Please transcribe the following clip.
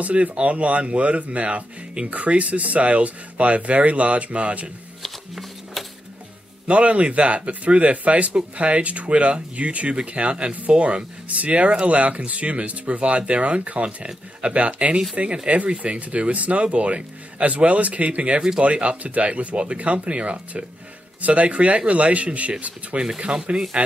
Positive online word of mouth increases sales by a very large margin. Not only that, but through their Facebook page, Twitter, YouTube account and forum, Scierra allow consumers to provide their own content about anything and everything to do with snowboarding, as well as keeping everybody up to date with what the company are up to. So they create relationships between the company and